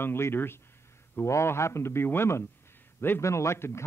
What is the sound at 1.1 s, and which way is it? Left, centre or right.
Speech, left.